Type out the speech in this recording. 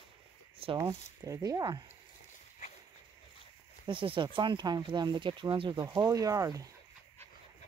So there they are. This is a fun time for them. They get to run through the whole yard.